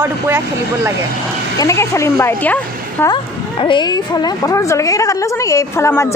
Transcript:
দুপৰীয়া খেলিব লাগে, কেনেকৈ খেলিম বা এতিয়া? হা, আৰু এইফালে প্ৰথমতে জলকীয়াকেইটা কাটি লৈছোঁ নেকি? এইফালে আমাৰ।